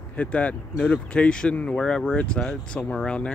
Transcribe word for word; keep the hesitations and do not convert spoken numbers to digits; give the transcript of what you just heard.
Hit that notification wherever it's at, it's somewhere around there.